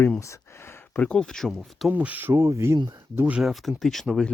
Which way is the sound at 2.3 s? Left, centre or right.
Right.